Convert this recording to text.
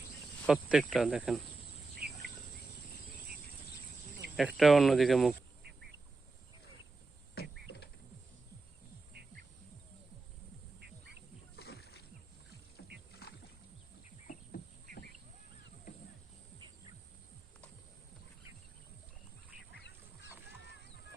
প্রত্যেকটা দেখেন, একটা অন্যদিকে মুখ।